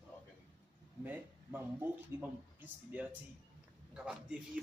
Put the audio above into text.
Men, mambo, li ban m plis libète. M kapab devye.